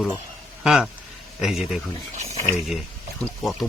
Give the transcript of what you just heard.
হ্যাঁ, এই যে দেখুন, এই যে দেখুন কত।